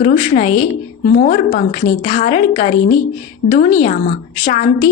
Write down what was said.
કૃષ્ણએ મોરપંખને ધારણ કરીને દુનિયામાં શાંતિ.